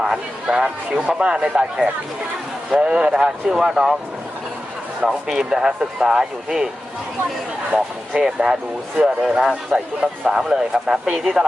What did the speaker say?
านนะฮะผิวพม่าในตาแขก นะฮะชื่อว่าน้องบีมนะฮะศึกษาอยู่ที่ บอกกรุงเทพนะฮะดูเสื้อเลยนะฮะใส่ชุดนักศึกษามาเลยครับนะปีที่เท่าไหร่